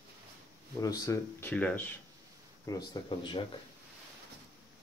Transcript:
Burası kiler. Burası da kalacak.